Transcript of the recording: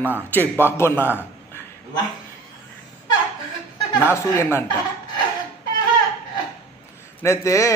சரி பாப்பண்ணா, நான் சூரியண்ணான்ட்டேன். நேற்று.